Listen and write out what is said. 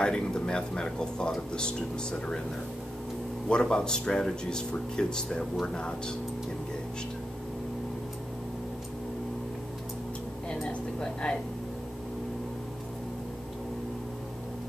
Guiding the mathematical thought of the students that are in there. What about strategies for kids that were not engaged? And that's the question.